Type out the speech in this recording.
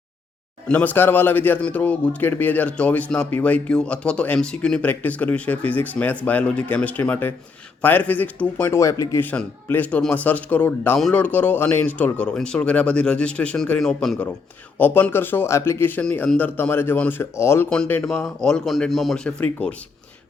નમસ્કાર વાલા વિદ્યાર્થી મિત્રો, ગુજકેટ 2024ના પીવાયક્યુ અથવા તો એમસીક્યુની પ્રેક્ટિસ કરવી છે physics, maths, biology, chemistry માટે, fire physics 2.0 application play સ્ટોરમાં સર્ચ કરો, ડાઉનલોડ કરો અને ઇન્સ્ટોલ કરો. ઇન્સ્ટોલ કર્યા પછી રજિસ્ટ્રેશન કરીને ઓપન કરો. ઓપન કરશો, એપ્લિકેશનની અંદર તમારે જવાનું છે ઓલ કોન્ટેન્ટમાં. ઓલ કોન્ટેન્ટમાં મળશે ફ્રી કોર્સ.